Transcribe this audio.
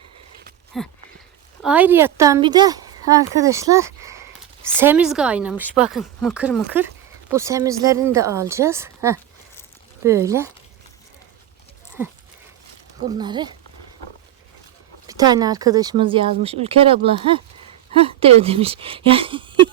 Heh. Ayrıyattan bir de arkadaşlar semiz kaynamış. Bakın mıkır mıkır. Bu semizlerini de alacağız. Heh. Böyle. Heh. Bunları bir tane arkadaşımız yazmış. Ülker abla heh, heh diyor demiş. Yani.